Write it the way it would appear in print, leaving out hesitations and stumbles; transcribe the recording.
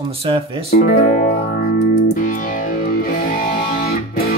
On the surface.